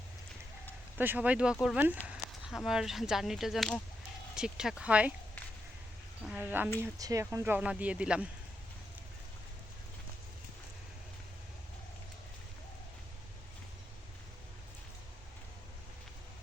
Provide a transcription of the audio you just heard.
তো সবাই দোয়া করবেন আমার জার্নিটা যেন ঠিকঠাক হয়। আর আমি হচ্ছে এখন রওনা দিয়ে দিলাম।